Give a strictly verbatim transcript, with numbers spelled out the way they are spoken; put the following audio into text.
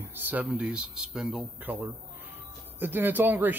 seventies spindle color. And it's all in great